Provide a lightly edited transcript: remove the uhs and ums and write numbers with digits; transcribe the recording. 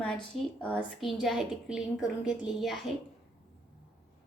माझी स्किन जी आहे ती क्लीन करून घेतलेली आहे.